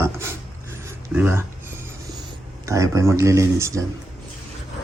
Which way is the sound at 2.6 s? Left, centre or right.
Centre.